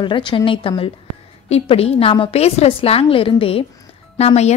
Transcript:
சொல்கிற சென்னை தமிழ். இப்படி நாம் பேசுகிற ஸ்லாங்ல இருந்தே நாம்.